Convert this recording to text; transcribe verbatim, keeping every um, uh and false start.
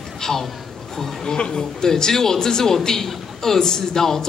好，我我我，对，其实我这是我第二次到。